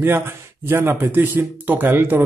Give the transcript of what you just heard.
Για να πετύχει το καλύτερο.